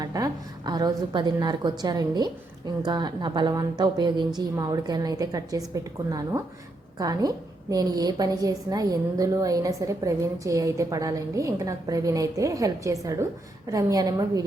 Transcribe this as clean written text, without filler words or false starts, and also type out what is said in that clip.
ఆ రోజు 10:30కు వచ్చారండి. ఇంకా నా బలమంతా ఉపయోగించి ఈ మామిడికాయలను అయితే కట్ చేసి పెట్టుకున్నాను. కానీ నేను ఏ పని చేసినా ఎందులో అయినా సరే ప్రవీణ్ చేయి అయితే పడాలండి. ఇంకా నాకు ప్రవీణ్ అయితే హెల్ప్ చేశాడు. రమ్యనేమో వీడియో.